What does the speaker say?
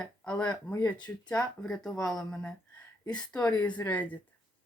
Але моє чуття врятувало мене. Історії з Reddit.